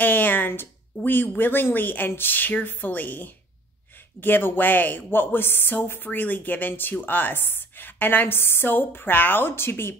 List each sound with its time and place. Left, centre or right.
0.0 s speech: left